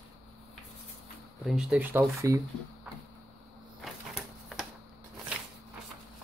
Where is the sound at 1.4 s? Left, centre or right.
Centre.